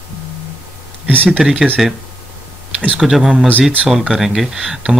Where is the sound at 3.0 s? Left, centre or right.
Centre.